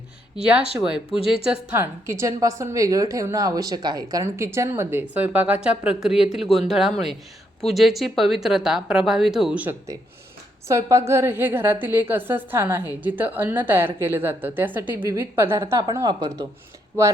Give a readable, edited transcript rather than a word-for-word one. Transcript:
याशिवाय पूजेचं स्थान किचनपासून वेगळं ठेवणं आवश्यक आहे, कारण किचनमध्ये स्वयंपाकाच्या प्रक्रियेतील गोंधळामुळे पूजेची पवित्रता प्रभावित होऊ शकते. स्वयंपाकघर हे घरातील एक असं स्थान आहे जिथं अन्न तयार केलं जातं. त्यासाठी विविध पदार्थ आपण वापरतो.